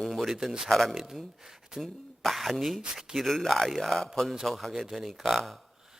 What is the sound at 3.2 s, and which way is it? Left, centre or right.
A man's voice, centre.